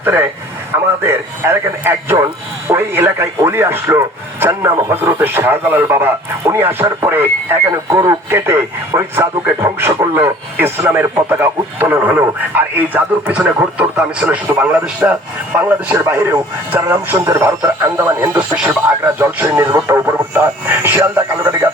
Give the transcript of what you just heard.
আমাদের এলাকার একজন ওই এলাকায় অলি আসলো, যার নাম হযরত শাহজালাল বাবা। উনি আসার পরে এখানে গরু কেটে ওই জাদুকে ধ্বংস করলো, ইসলামের পতাকা উত্তোলন হলো। আর এই জাদুর পিছনে ঘুরতে ঘুরতে আমি ছিল শুধু বাংলাদেশ না, বাংলাদেশের বাইরেও যারা নাম শুনতে ভারতের আন্দামান, হিন্দুস্তান, আগ্রা, জলসাই, নিজভট্টা, উপরভট্টা, শিয়ালদা, কালুকাটি।